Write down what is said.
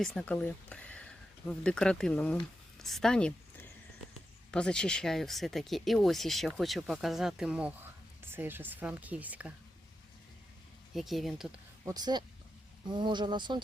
Звісно, коли в декоративному стані позачищаю все-таки. І ось іще хочу показати мох. Цей же з Франківська. Який він тут. Оце, може, на сонці.